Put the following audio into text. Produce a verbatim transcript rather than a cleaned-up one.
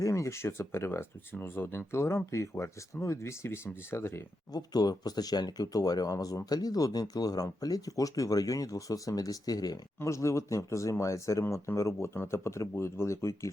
Гривень. Якщо це перевести в ціну за один кілограм, то їх вартість становить двісті вісімдесят гривень. В оптових постачальників товарів Amazon та Lidl один кілограм в палеті коштує в районі двохсот сімдесяти гривень. Можливо, тим, хто займається ремонтними роботами та потребує великої кількості